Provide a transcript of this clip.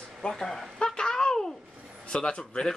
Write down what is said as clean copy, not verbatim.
Rocco! Rocco! So that's what Riddick